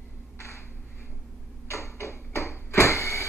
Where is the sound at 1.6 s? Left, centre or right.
Left.